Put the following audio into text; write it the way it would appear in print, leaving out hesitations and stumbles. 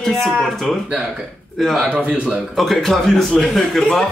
Toetsenbord, hoor. Ja, oké. Ja. Maar klavier is leuker. Oké, klavier is leuker. Maar